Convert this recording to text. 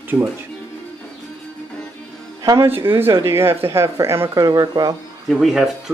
Too much. How much ouzo do you have to have for Amoco to work well? We have